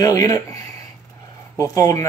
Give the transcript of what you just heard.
Eat it. We'll fold it.